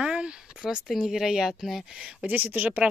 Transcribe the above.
Просто невероятная. Вот здесь вот уже, правда,